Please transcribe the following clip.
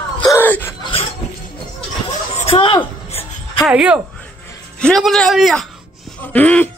还有，是不是呀？嗯。